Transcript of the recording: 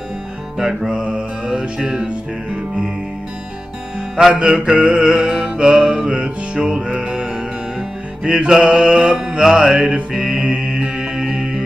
night rushes to meet, and the curve of its shoulder heaves up thy defeat.